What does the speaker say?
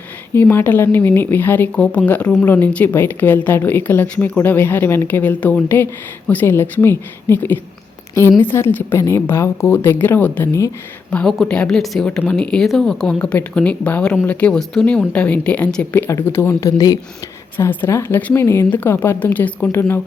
ఈ మాటలన్నీ విని విహారీ కోపంగా రూమ్లో నుంచి బయటికి వెళ్తాడు. ఇక లక్ష్మి కూడా విహారీ వెనకే వెళ్తూ ఉంటే, ఒసే లక్ష్మి, నీకు ఎన్నిసార్లు చెప్పానే బావకు దగ్గర వద్దని, బావకు ట్యాబ్లెట్స్ ఇవ్వటమని, ఏదో ఒక వంక పెట్టుకుని బావ రూమ్లోకే వస్తూనే ఉంటావేంటి అని చెప్పి అడుగుతూ ఉంటుంది. సహస్ర, లక్ష్మిని ఎందుకు అపార్థం చేసుకుంటున్నావు?